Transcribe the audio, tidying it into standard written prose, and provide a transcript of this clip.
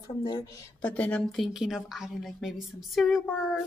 From there. But then I'm thinking of adding like maybe some cereal bars.